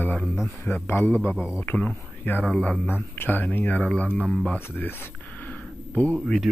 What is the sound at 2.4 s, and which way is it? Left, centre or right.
Speech, centre.